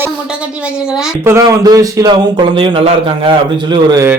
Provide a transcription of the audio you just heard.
முட்டை கட்டி வச்சிருக்கிறேன். இப்பதான் வந்து ஷீலாவும் குழந்தையும் நல்லா இருக்காங்க அப்படின்னு சொல்லி ஒரு